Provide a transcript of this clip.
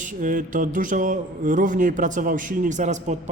To dużo równiej pracował silnik zaraz po odpaleniu.